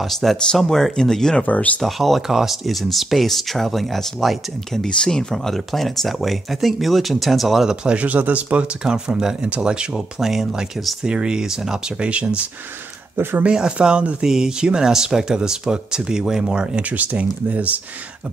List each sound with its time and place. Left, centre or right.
0.2 s speech: centre
1.4 s speech: left
1.8 s speech: centre
4.8 s speech: centre
7.8 s speech: right
8.8 s speech: centre
10.2 s speech: centre
11.1 s speech: centre
13.4 s speech: centre
14.2 s speech: centre
16.9 s speech: right